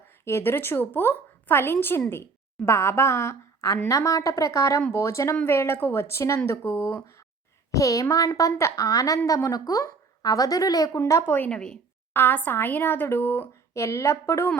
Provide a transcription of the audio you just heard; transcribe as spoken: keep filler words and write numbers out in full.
ఎదురుచూపు ఫలించింది. బాబా అన్నమాట ప్రకారం భోజనం వేళకు వచ్చినందుకు హేమాడ్ పంత్ ఆనందమునకు అవధులు లేకుండా పోయినవి. ఆ సాయినాథుడు ఎల్లప్పుడూ.